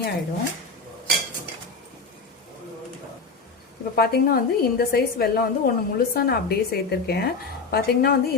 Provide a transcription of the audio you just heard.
ஆகிடும். இப்போ பார்த்தீங்கன்னா வந்து இந்த சைஸ் வெல்லம் வந்து ஒன்று முழுசாக நான் அப்படியே சேர்த்துருக்கேன். பார்த்தீங்கன்னா வந்து.